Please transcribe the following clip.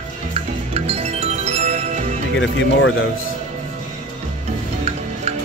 You get a few more of those.